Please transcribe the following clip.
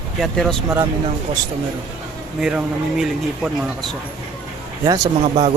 Kaya Ate Rose, marami ng customer. Mayroong namimiling hipon, mga kasuki. Yan, sa mga bago.